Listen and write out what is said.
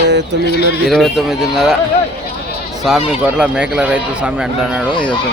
9.5. 29.5 స్వామి గొర్రెల మేకల రైతు స్వామి అంటున్నాడు.